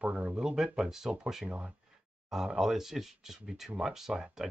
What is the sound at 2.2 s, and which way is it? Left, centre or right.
Speech, centre.